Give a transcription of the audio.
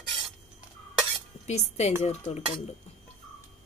പിസ്തയും ചേർത്ത് കൊടുക്കുന്നുണ്ട്.